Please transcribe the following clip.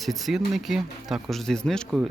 Ці цінники також зі знижкою.